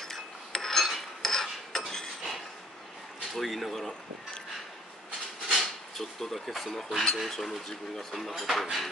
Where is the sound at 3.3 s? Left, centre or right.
Centre.